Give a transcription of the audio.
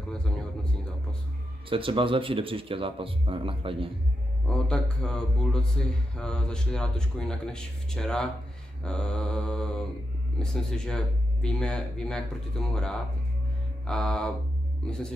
Takhle za mě hodnocení zápasu. Co je třeba zlepšit do příštího zápasu na Kladně? Tak Bulldogsy začali hrát trošku jinak než včera. Myslím si, že víme, jak proti tomu hrát, a myslím si,